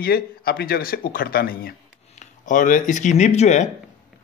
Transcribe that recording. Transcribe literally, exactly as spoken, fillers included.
ये अपनी जगह से उखड़ता नहीं है। और इसकी निब जो है।